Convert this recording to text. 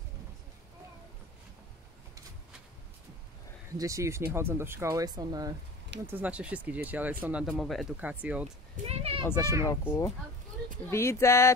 Dzieci już nie chodzą do szkoły, są na, no to znaczy wszystkie dzieci, ale są na domowej edukacji od zeszłego roku. Widzę.